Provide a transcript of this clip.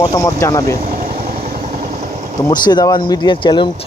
মতামত জানাবে। তো মুর্শিদাবাদ মিডিয়া চ্যানেল।